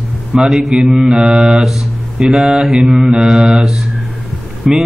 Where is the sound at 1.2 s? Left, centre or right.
Right.